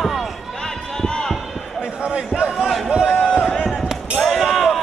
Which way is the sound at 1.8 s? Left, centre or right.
Right.